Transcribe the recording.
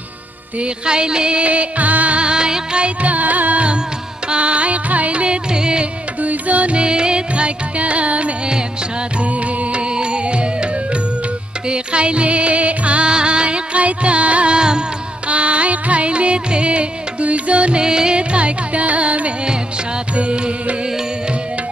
তে খাইলে আয় খাইতাম, আয় খাইলে তে দুইজনে থাকতাম একসাথে। তে খাইলে আয় খাইতাম, আয় খাইলে তে দুইজনে থাকতাম একসাথে।